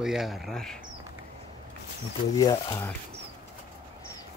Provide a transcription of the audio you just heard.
Podía agarrar, no podía.